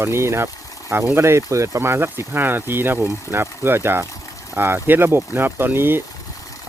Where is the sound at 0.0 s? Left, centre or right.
Right.